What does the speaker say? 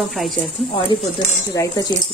Fry చేస్తాం. Already పొద్దున్న నుంచి రైతా చేసి.